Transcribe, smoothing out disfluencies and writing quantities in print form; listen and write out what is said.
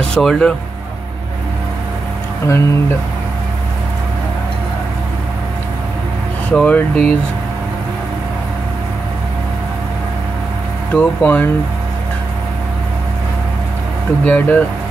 Solder and solder these 2 points together.